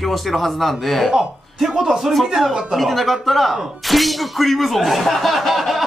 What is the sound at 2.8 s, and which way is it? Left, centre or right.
Speech, centre.